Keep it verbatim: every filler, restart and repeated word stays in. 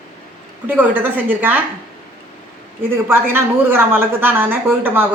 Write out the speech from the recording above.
குட்டி கொழுக்கட்டை தான் செஞ்சுருக்கேன். இதுக்கு பார்த்தீங்கன்னா நூறு கிராம் அளவுக்கு தான் நான் கொழுக்கட்டை மாவு.